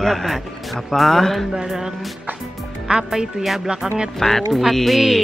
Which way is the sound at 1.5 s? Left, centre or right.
Centre.